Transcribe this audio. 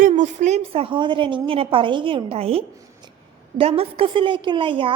ഒരു മുസ്ലിം സഹോദരൻ ഇങ്ങനെ പറയുകയുണ്ടായി, ദമസ്കസിലേക്കുള്ള